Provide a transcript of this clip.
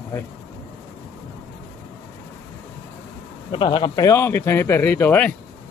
Ahí. ¿Qué pasa, campeón? Aquí está mi perrito, ¿ves?